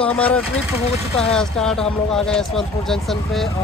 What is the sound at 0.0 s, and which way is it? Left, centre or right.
Speech, centre.